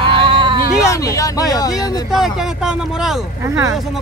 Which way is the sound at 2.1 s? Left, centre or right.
Centre.